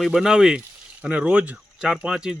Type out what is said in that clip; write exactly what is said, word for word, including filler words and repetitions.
બનાવી અને રોજ ચાર પાંચ ઇંચ.